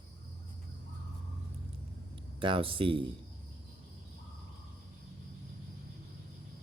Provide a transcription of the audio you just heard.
94